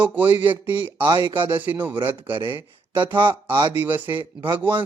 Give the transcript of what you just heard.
કોઈ વ્યક્તિ આ એકાદશીનું વ્રત કરે તથા આ દિવસે ભગવાન